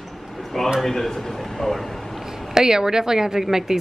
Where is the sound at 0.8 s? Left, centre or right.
Centre.